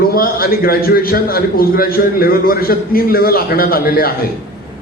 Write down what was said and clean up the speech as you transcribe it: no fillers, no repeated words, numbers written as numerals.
Diploma आणि graduation आणि post graduation लेवलवर अशा तीन लेवल आखण्यात आलेले आहे.